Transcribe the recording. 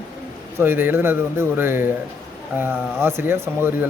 So இதை எழுதினது வந்து ஒரு ஆசிரியர், சமூக அறிவியல்.